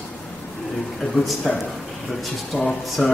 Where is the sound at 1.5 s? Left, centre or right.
Centre.